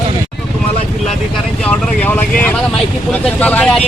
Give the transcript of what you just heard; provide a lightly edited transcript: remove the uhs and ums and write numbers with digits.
तुम्हाला जिल्हाधिकाऱ्यांची ऑर्डर घ्यावं लागेल. आम्हाला माहिती पोलिसांची.